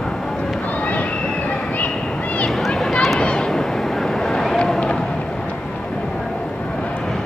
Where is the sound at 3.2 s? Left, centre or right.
Centre.